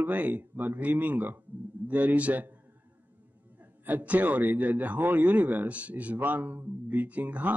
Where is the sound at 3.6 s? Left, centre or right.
Right.